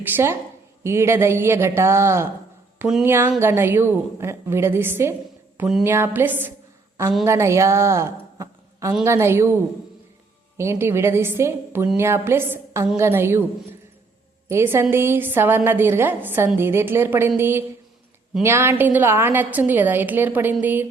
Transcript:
భిక్ష ఈడదయ్యగట. పుణ్యాంగనయు విడదీస్తే పుణ్య ప్లస్ అంగనయ, అంగనయు. ఏంటి విడదీస్తే పుణ్య ప్లస్ అంగనయు. ఏ సంధి? సవర్ణ దీర్ఘ సంధి. ఇది ఎట్లా ఏర్పడింది? న్యా అంటే ఇందులో ఆ నచ్చింది కదా, ఎట్లా ఏర్పడింది?